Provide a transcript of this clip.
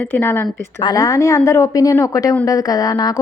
తినాలనిపిస్తుంది. అలా అని అందరి ఒపీనియన్ ఒకటే ఉండదు కదా. నాకు.